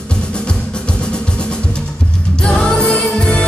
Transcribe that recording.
Doline.